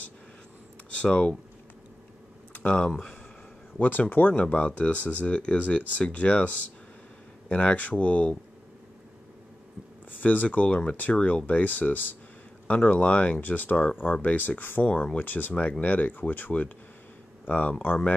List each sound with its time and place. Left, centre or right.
0.8 s a sound: left
2.7 s speech: centre
3.8 s speech: left
10.2 s speech: left